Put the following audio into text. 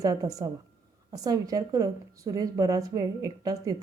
जात असावा असा विचार करत सुरेश बराच वेळ एकटाच.